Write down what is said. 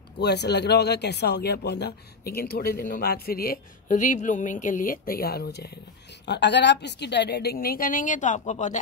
को ऐसा लग रहा होगा कैसा हो गया पौधा, लेकिन थोड़े दिनों बाद फिर ये रीब्लूमिंग के लिए तैयार हो जाएगा। और अगर आप इसकी डेडहेडिंग नहीं करेंगे तो आपका पौधा